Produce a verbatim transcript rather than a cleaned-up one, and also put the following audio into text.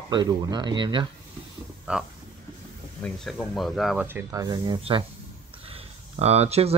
Đầy đủ nhé anh em nhé. Đó, mình sẽ cùng mở ra và trên tay cho anh em xem. À, chiếc.